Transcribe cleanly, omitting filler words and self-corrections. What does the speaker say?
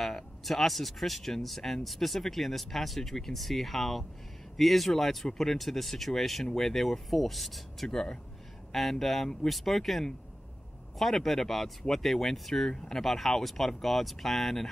To us as Christians, and specifically in this passage, we can see how the Israelites were put into this situation where they were forced to grow. And we've spoken quite a bit about what they went through and about how it was part of God's plan and